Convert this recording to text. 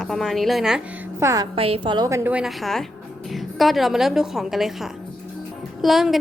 ประมาณนี้เลยนะ ฝากไป follow กันด้วยนะคะ ก็เดี๋ยวเรามาเริ่มดูของกันเลยค่ะ เริ่มกัน